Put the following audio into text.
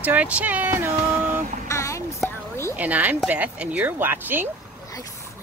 To our channel. I'm Zoe. And I'm Beth, and you're watching Life.